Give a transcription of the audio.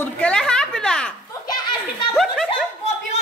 Porque ela é rápida. Porque acho que tava no chão, bobeou.